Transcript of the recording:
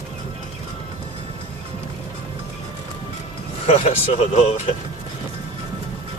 Хорошо, добре.